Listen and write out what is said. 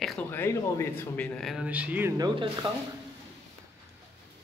Echt nog helemaal wit van binnen. En dan is hier de nooduitgang.